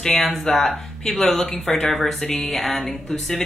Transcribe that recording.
That people are looking for diversity and inclusivity.